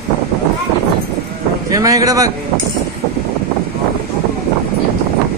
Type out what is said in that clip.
चिन्मय, इकडे बघ.